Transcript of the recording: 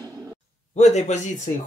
В этой позиции.